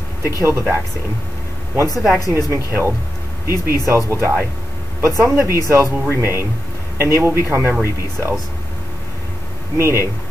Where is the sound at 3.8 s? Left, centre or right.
Right.